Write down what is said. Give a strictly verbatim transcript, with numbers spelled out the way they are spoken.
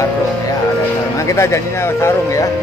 Sarung ya, ada sarung. Nah, kita janjinya sarung ya.